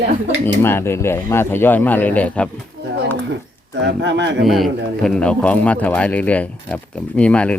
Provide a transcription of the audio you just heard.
มีมาเรื่อยๆ มาทยอยมาเรื่อยๆ ครับ แต่ผ้ามากกับ มีเพิ่นเอาของมาถวายเรื่อยๆ ครับ ก็มีมาเ